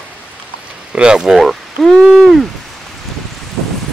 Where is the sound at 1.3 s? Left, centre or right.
Centre.